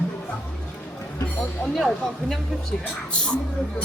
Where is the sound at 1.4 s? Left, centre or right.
Centre.